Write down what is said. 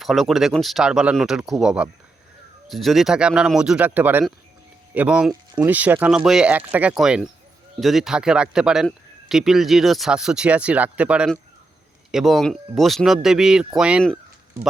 Follow করে দেখুন, স্টারওয়ালা নোটের খুব অভাব। যদি থাকে আপনারা মজুদ রাখতে পারেন। এবং 1991 1 টাকা কয়েন যদি থাকে রাখতে পারেন, 000 786 রাখতে পারেন। এবং বৈষ্ণব দেবীর কয়েন।